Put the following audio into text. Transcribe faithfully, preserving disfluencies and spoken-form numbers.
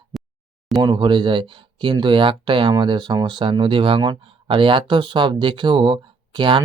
মন ভরে যায়। কিন্তু একটাই আমাদের সমস্যা, নদী ভাঙন। আর এত সব দেখেও কেন।